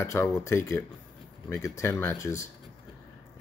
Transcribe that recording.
I will take it. Make it 10 matches.